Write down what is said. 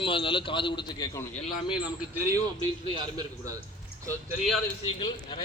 இருந்தாலும் காது கொடுத்து கேட்கணும். எல்லாமே நமக்கு தெரியும் அப்படின்னு சொல்லி யாருமே இருக்கக்கூடாது. ஸோ தெரியாத விஷயங்கள் நிறைய.